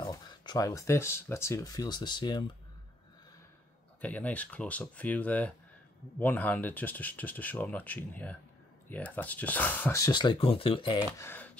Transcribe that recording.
Try with this. Let's see if it feels the same. Get you a nice close-up view there. One-handed, just to show I'm not cheating here. Yeah, that's just like going through air.